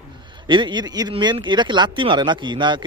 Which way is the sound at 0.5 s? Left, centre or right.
Centre.